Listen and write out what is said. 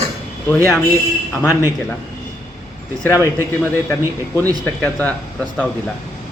तोही आम्ही अमान्य केला. तिसऱ्या बैठकीमध्ये त्यांनी 19 टक्क्याचा प्रस्ताव दिला.